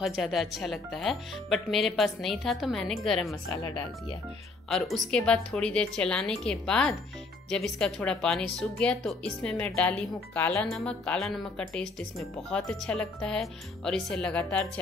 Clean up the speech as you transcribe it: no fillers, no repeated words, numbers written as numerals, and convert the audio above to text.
बहुत ज़्यादा अच्छा लगता है, बट मेरे पास नहीं था तो मैंने गरम मसाला डाल दिया। और उसके बाद थोड़ी देर चलाने के बाद जब इसका थोड़ा पानी सूख गया तो इसमें मैं डाली हूँ काला नमक। काला नमक का टेस्ट इसमें बहुत अच्छा लगता है और इसे लगातार।